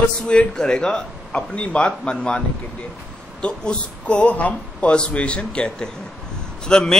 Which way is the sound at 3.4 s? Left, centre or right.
Centre.